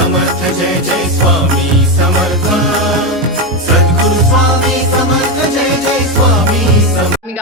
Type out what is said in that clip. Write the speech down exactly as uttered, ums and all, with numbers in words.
समर्थ जय जय Swami Samarth. सद्गुरु Swami Samarth जय जय Swami Samarth. मी.